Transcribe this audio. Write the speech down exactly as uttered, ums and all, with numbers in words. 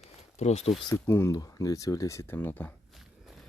Просто в секунду. Дивіться, в лісі темнота.